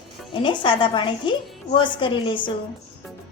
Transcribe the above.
એને સાદા પાણીથી વોશ કરી લઈશું.